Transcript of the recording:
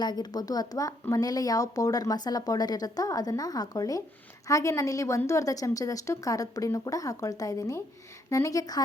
ಆಗಿರ್ಬೋದು ಅಥವಾ ಮನೆಯಲ್ಲೇ ಯಾವ ಪೌಡರ್, ಮಸಾಲ ಪೌಡರ್ ಇರುತ್ತೋ ಅದನ್ನು ಹಾಕ್ಕೊಳ್ಳಿ. ಹಾಗೆ ನಾನಿಲ್ಲಿ 1.5 ಚಮಚದಷ್ಟು ಖಾರದ ಪುಡಿನೂ ಕೂಡ ಹಾಕ್ಕೊಳ್ತಾ ಇದ್ದೀನಿ. ನನಗೆ ಖಾರ.